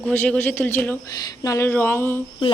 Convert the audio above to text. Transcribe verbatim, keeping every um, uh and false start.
ঘষে ঘষে তুলছিল, নাহলে রং।